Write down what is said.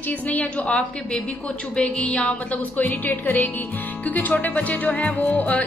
चीज़ नहीं है जो आपके बेबी को चुभेगी या मतलब उसको इरिटेट करेगी, क्योंकि छोटे बच्चे जो हैं वो।